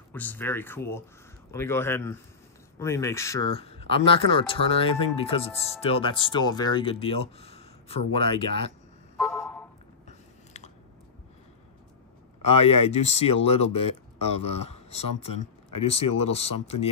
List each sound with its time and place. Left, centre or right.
0.1 s speech: centre
9.1 s a sound: centre
10.0 s biting: centre
12.4 s speech: centre